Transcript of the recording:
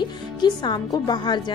कि शाम को बाहर जाएं।